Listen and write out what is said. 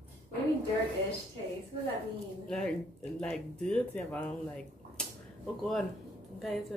What do you mean dirt-ish taste? What does that mean? Like dirty, I'm like, oh God. Okay, so.